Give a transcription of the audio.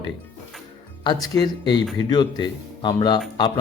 আজকের এই ভিডিওতে আমরা।